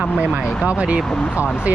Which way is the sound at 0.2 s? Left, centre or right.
Right.